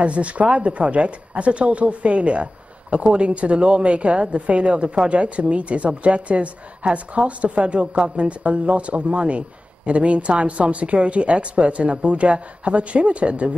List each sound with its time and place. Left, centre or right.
0.0 s speech: right